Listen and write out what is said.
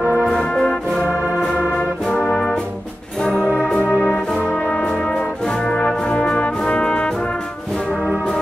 (no speech)